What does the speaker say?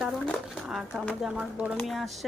দারুণ। আর তার মধ্যে আমার বড় মেয়ে আসছে।